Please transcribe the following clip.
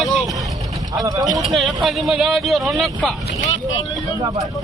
1481માં જવા દો રોનકપા.